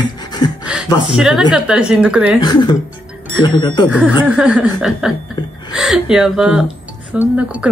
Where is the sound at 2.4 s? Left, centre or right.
Centre.